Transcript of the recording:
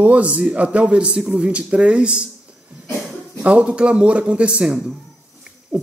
12 até o versículo 23, alto clamor acontecendo. O